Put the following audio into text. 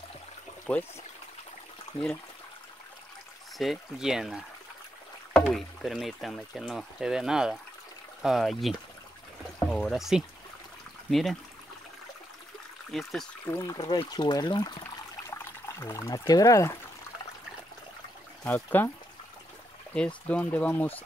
Pues, miren, se llena. Uy, permítanme que no se ve nada. Allí. Ahora sí. Miren. Este es un riachuelo, una quebrada. Acá es donde vamos.